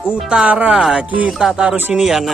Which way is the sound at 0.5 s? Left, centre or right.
Right.